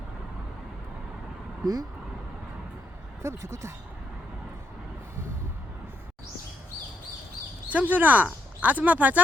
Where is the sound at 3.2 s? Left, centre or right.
Right.